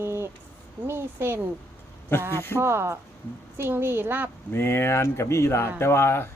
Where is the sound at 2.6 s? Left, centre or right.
Right.